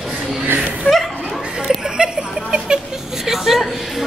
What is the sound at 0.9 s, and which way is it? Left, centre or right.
Speech, left.